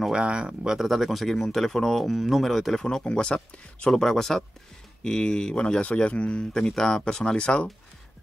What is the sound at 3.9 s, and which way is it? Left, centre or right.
Speech, centre.